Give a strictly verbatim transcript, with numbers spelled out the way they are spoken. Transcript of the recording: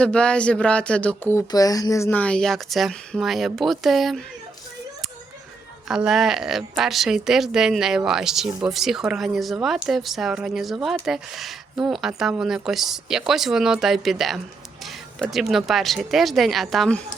Себе зібрати докупи. Не знаю, як це має бути. Але е, перший тиждень найважчий, бо всіх організувати, все організувати. Ну, а там воно якось, якось воно та й піде. Потрібно перший тиждень, а там.